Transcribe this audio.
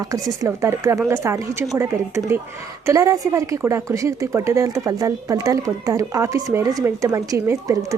ఆకర్షితులవుతారు. క్రమంగా సాన్నిహిత్యం కూడా పెరుగుతుంది. తులారాశి వారికి కూడా కృషి పట్టుదలతో ఫలితాలు పొందుతారు. ఆఫీస్ మేనేజ్మెంట్తో మంచి ఇమేజ్ పెరుగుతుంది.